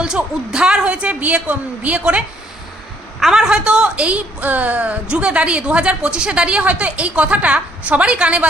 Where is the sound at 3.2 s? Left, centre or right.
Centre.